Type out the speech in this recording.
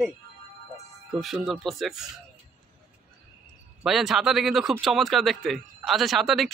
খুব সুন্দর প্রসেস। ভাইজান ছাতাটি কিন্তু খুব চমৎকার দেখতে। আচ্ছা, ছাতাটি।